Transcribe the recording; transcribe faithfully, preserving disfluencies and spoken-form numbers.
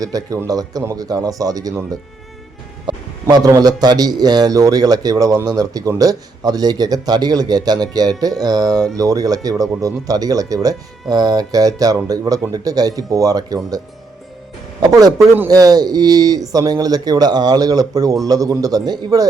ചെയ്തിട്ടൊക്കെ ഉണ്ട്. അതൊക്കെ നമുക്ക് കാണാൻ സാധിക്കുന്നുണ്ട്. മാത്രമല്ല തടി ഏ, ലോറികളൊക്കെ ഇവിടെ വന്ന് നിർത്തിക്കൊണ്ട് അതിലേക്കൊക്കെ തടികൾ കയറ്റാനൊക്കെ ആയിട്ട് ഏ, ലോറികളൊക്കെ ഇവിടെ കൊണ്ടുവന്ന് തടികളൊക്കെ ഇവിടെ ഏ, കയറ്റാറുണ്ട്. ഇവിടെ കൊണ്ടിട്ട് കയറ്റി പോവാറൊക്കെ ഉണ്ട്. അപ്പോൾ എപ്പോഴും ഏ, ഈ സമയങ്ങളിലൊക്കെ ഇവിടെ ആളുകൾ എപ്പോഴും ഉള്ളത് കൊണ്ട് തന്നെ ഇവിടെ.